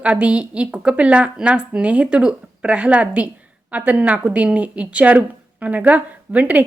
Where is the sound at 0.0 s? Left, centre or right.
Centre.